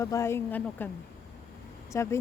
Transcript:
Babaeng ano kami. Sabi